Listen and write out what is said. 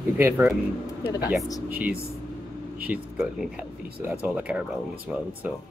We paid for it. You're the best. Yeah, she's good and healthy, so that's all I care about in this world. So.